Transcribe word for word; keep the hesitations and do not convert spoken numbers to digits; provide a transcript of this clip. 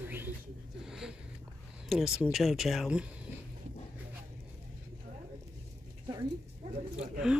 Here's some JoJo.